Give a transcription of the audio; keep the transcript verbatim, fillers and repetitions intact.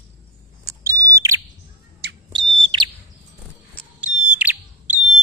(no speech)